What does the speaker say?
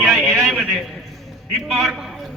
या AI मध्ये डीपमार्क.